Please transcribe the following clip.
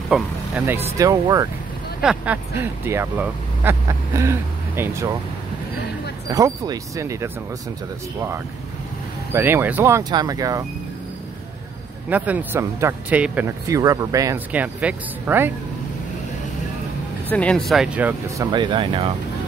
Them, and they still work. Diablo. Angel. Hopefully Cindy doesn't listen to this vlog. But anyway, it's a long time ago. Nothing some duct tape and a few rubber bands can't fix, right? It's an inside joke to somebody that I know.